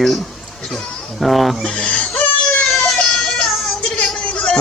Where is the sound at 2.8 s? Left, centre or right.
Left.